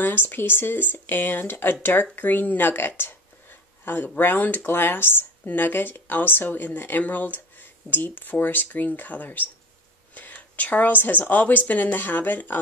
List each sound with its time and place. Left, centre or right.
0.0 s speech: left